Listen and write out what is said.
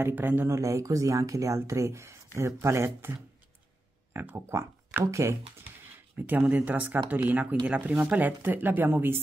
Riprendono lei, così anche le altre palette. Ecco qua. Ok, mettiamo dentro la scatolina, quindi la prima palette l'abbiamo vista.